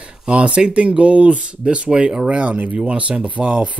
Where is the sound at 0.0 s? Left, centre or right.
Right.